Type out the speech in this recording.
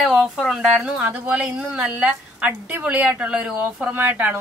Offer ഉണ്ടായിരുന്നു. അതുപോലെ ഇന്നും നല്ല അടിപൊളിയായിട്ടുള്ള ഒരു ഓഫറുമായിട്ടാണ്.